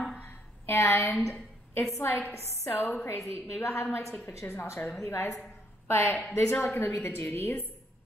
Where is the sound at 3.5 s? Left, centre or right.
Left.